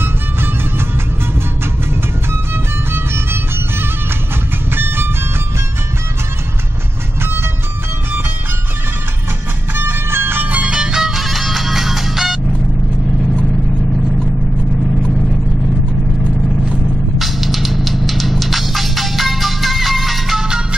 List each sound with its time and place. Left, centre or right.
0.0 s music: right
2.5 s music: right
9.8 s music: right
10.5 s music: centre
17.2 s music: centre